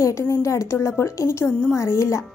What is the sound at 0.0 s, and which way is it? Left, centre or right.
A woman's voice, left.